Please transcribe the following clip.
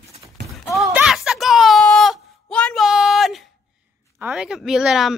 Oh. That's the goal! 1-1. I think Ville.